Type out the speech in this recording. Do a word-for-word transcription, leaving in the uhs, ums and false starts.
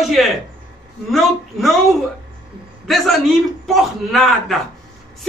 Hoje é, não, não desanime por nada.